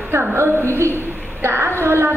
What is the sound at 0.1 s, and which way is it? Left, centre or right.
Speech, right.